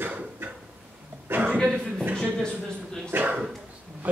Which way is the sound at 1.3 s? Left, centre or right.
Right.